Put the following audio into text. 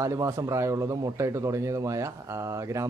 4 മാസം പ്രായമുള്ളതും മുട്ടയിട്ട് തുടങ്ങിയതുമായ ഗ്രാമ.